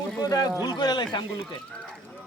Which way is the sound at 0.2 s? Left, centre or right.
Left.